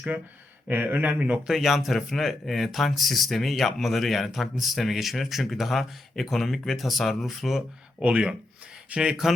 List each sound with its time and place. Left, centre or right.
0.7 s speech: right
1.5 s speech: centre
8.0 s speech: right
9.0 s speech: centre